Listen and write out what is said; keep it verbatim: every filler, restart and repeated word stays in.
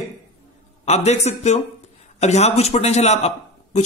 आप देख सकते हो। अब यहां कुछ पोटेंशियल आप, आप कुछ।